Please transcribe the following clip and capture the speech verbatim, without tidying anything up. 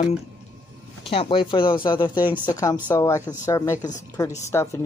Can't wait for those other things to come so I can start making some pretty stuff. And